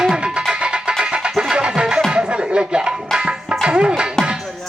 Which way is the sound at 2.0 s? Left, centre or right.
Right.